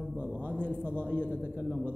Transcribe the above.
وهذه الفضائية تتكلم.